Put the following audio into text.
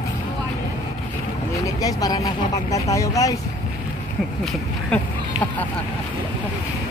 Ang init guys, parang nasa Baghdad tayo guys.